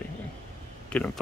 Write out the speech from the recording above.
Get in.